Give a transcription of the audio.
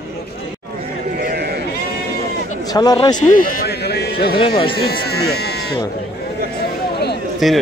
شحال الرايس وين؟ 22 600.